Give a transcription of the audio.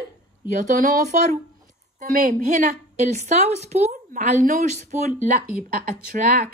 يتنافروا. تمام. هنا ال south pole مع ال north pole، لا، يبقى attract.